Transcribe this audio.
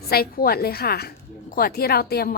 ใส่ขวดเลยค่ะ ขวดที่เราเตรียม